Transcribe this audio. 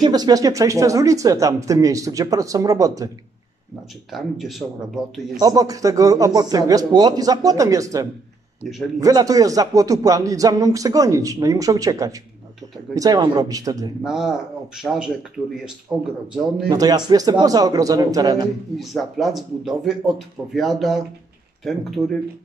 Niebezpiecznie przejść przez ulicę tam, w tym miejscu, gdzie są roboty. Znaczy tam, gdzie są roboty, jest Obok tego jest płot i za płotem jestem. Jeżeli Wylatuję za płotu pan i za mną chce gonić. No i muszę uciekać. No to tego I co ja mam robić wtedy? Na obszarze, który jest ogrodzony. No to ja jestem poza ogrodzonym terenem. I za plac budowy odpowiada ten, który.